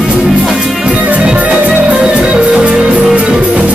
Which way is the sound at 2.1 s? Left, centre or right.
Centre.